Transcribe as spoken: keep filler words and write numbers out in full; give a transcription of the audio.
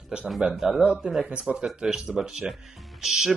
Też tam będę, ale o tym, jak mnie spotkać, to jeszcze zobaczycie trzy.